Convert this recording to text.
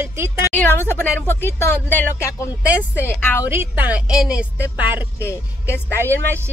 Y vamos a poner un poquito de lo que acontece ahorita en este parque, que está bien machín.